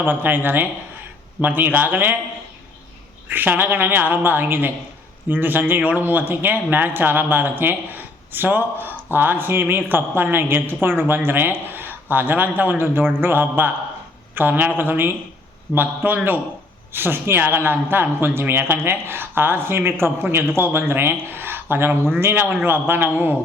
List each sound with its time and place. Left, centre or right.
0.0 s speech: right
3.2 s speech: right